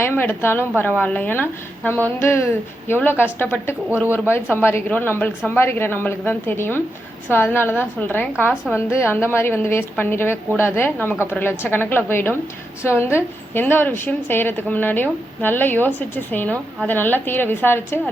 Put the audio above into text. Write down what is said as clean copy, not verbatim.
Time எடுத்தாலும் பரவாயில்ல. ஏன்னா நம்ம வந்து எவ்வளோ கஷ்டப்பட்டு ஒரு ஒரு ரூபாய் சம்பாதிக்கிறோம், நம்மளுக்கு சம்பாதிக்கிற நம்மளுக்கு தான் தெரியும். ஸோ அதனால தான் சொல்கிறேன், காசை வந்து அந்த மாதிரி வந்து வேஸ்ட் பண்ணிடவே கூடாது. நமக்கு அப்புறம் லட்சக்கணக்கில் போயிடும். ஸோ வந்து எந்த ஒரு விஷயம் செய்கிறதுக்கு முன்னாடியும் நல்லா யோசித்து செய்யணும். அதை நல்லா தீர விசாரித்து.